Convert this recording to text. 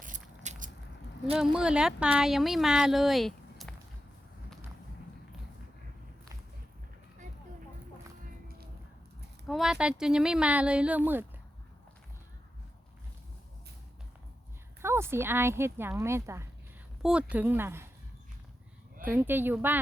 เริ่มมืดแล้วตายังไม่มาเลย เพราะว่าตาจุนยังไม่มาเลยเริ่มมืด เฮาสีอายเฮ็ดหยังแม่จ้ะ พูดถึงน่ะ ถึงจะอยู่บ้าน